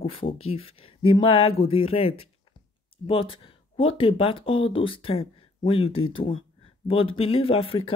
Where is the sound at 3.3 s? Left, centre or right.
Left.